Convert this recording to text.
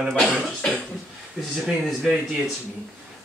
One of my retrospectives, because his opinion is very dear to me.